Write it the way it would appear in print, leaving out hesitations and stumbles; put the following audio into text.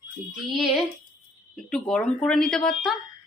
দিয়ে একটু গরম করে নিতে পারতাম।